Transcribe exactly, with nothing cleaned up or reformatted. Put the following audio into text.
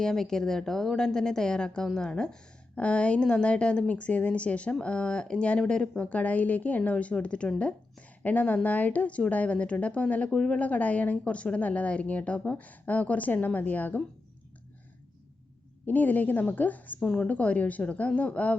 ചെയ്യാൻ വെക്കരുത് കേട്ടോ, അത് ഉടൻ തന്നെ തയ്യാറാക്കാവുന്നതാണ്. ഇനി നന്നായിട്ട് അത് മിക്സ് ചെയ്തതിന് ശേഷം ഞാനിവിടെ ഒരു കടായിലേക്ക് എണ്ണ ഒഴിച്ച് കൊടുത്തിട്ടുണ്ട്. എണ്ണ നന്നായിട്ട് ചൂടായി വന്നിട്ടുണ്ട്. അപ്പോൾ നല്ല കുഴിവുള്ള കടായിയാണെങ്കിൽ കുറച്ചുകൂടെ നല്ലതായിരിക്കും കേട്ടോ. അപ്പോൾ കുറച്ച് എണ്ണ മതിയാകും. ഇനി ഇതിലേക്ക് നമുക്ക് സ്പൂൺ കൊണ്ട് കോരി ഒഴിച്ച് കൊടുക്കാം. ഒന്ന്.